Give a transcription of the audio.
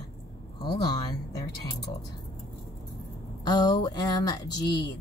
Hold on, they're tangled. OMG.